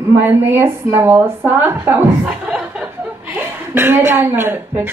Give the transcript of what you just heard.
Майонез на волосах там. Ну, я реально.